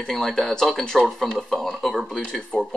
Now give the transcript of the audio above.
Anything like that. It's all controlled from the phone over Bluetooth 4.